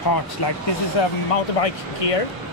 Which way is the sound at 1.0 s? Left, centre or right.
Left.